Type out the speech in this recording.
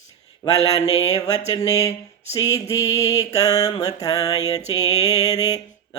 વાલાને વચને સીધી કામ થાય છે રે.